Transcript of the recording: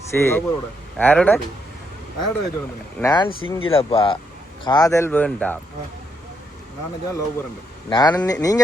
சரி, யாரோட? நான் சிங்கிளப்பா, காதல் வேண்டாம். நான் நீங்க.